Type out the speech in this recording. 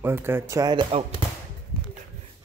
We're gonna try to, oh.